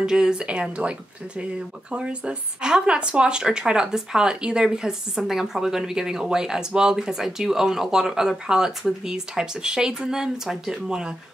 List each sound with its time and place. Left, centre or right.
0.0 s a woman's voice: centre